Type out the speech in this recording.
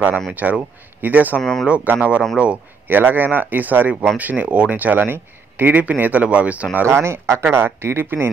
ప్రారంభించారు. ఇదే సమయంలో గన్నవరంలో ఎలాగైనా ఈసారి వంశీని ఓడించాలని టీడీపీ నేతలు భావిస్తున్నారు. కానీ అక్కడ టీడీపీని